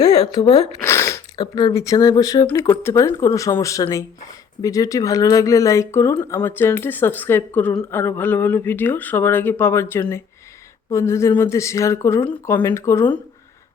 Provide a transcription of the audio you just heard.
অথবা আপনার বিছানায় বসেও আপনি করতে পারেন, কোনো সমস্যা নেই। ভিডিওটি ভালো লাগলে লাইক করুন, আমার চ্যানেলটি সাবস্ক্রাইব করুন আরও ভালো ভালো ভিডিও সবার আগে পাওয়ার জন্যে। বন্ধুদের মধ্যে শেয়ার করুন, কমেন্ট করুন।